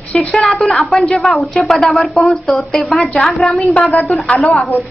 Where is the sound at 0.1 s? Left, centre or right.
Centre.